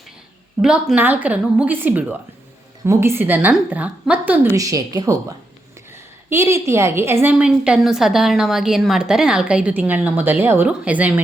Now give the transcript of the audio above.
Block 4ರನ್ನು ಮುಗಿಸಿ ಬಿಡುವ. ಮುಗಿಸಿದ ನಂತರ ಮತ್ತೊಂದು ವಿಷಯಕ್ಕೆ ಹೋಗುವ. ಈ ರೀತಿಯಾಗಿ ಅಸೈನ್ಮೆಂಟನ್ನು ಸಾಧಾರಣವಾಗಿ ಏನು ಮಾಡ್ತಾರೆ, 4-5 ತಿಂಗಳಿನ ಮೊದಲೇ ಅವರು ಅಸೈನ್ಮೆಂಟ್.